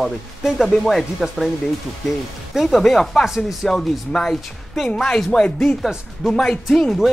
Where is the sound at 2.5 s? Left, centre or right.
Centre.